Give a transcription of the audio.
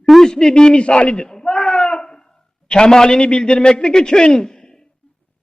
Hüsnü bir misalidir. Kemalini bildirmeklik için.